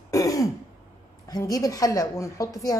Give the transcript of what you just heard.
هنجيب الحلة ونحط فيها.